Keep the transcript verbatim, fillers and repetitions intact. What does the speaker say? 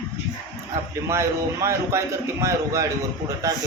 आपली Miro Miro काय करते? मायरो गाडीवर पुढं टाके.